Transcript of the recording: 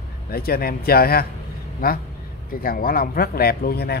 để cho anh em chơi ha. Đó, cây cần quả lông rất đẹp luôn nha anh em.